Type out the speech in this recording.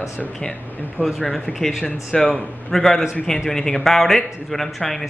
Also can't impose ramifications, so regardless, we can't do anything about it, is what I'm trying to